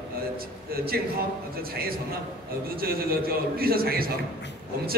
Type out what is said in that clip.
健康这产业城呢，不是这个叫绿色产业城，我们这。